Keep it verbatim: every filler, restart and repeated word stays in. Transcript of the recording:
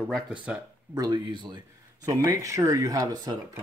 Wreck the set really easily. So make sure you have it set up properly.